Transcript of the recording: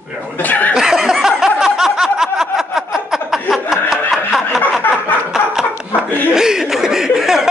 Yeah.